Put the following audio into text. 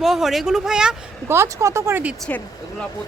বহর। এগুলো ভাইয়া গজ কত করে দিচ্ছেন? এগুলো আপু।